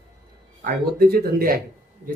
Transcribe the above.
अवैध जे धंदे आहेत, जे